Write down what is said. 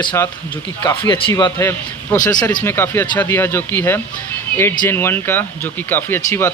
साथ, जो कि काफ़ी अच्छी बात है। प्रोसेसर इसमें काफ़ी अच्छा दिया जो कि है 8 Gen 1 का, जो कि काफ़ी अच्छी बात।